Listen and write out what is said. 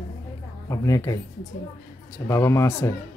আপনি একাই? জি। আচ্ছা, বাবা মা আছে?